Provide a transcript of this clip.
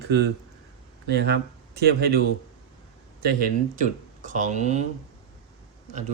คือ เนี่ยครับเทียบให้ดู จะเห็นจุดของ ดู